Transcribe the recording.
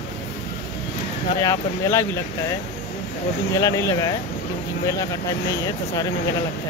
और यहाँ पर मेला भी लगता है, वो भी मेला नहीं लगा है क्योंकि मेला का टाइम नहीं है, दशहरे में मेला लगता है।